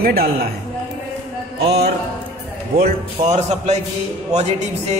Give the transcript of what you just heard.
में डालना है और volt power supply की पॉजिटिव से।